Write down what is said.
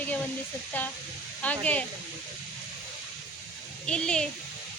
ವಂದಿಸುತ್ತಾ, ಹಾಗೆ ಇಲ್ಲಿ.